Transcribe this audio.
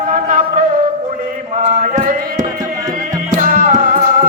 ప్రోగుడి మాయయ్యా.